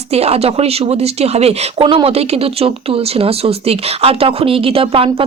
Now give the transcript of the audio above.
আর যখনই শুভদৃষ্টি হবে কোনো মতেই কিন্তু চোখ তুলছে না স্বস্তিক। আর তখনই গীতা পান।